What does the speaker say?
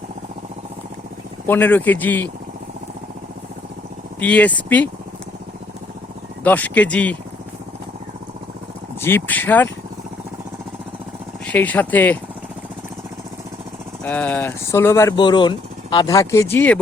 15 KG TSP, 10 KG zip সার, সেই সাথে সোলোবার boron আধা কেজি।